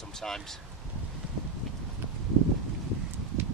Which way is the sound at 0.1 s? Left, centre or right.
Centre.